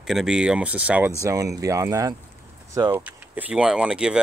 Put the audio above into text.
Going to be almost a solid zone beyond that. So if you want to give